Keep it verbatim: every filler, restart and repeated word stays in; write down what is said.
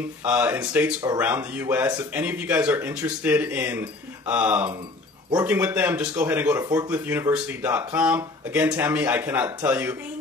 Uh, in states around the U S. If any of you guys are interested in um, working with them, just go ahead and go to forklift university dot com. Again, Tammy, I cannot tell you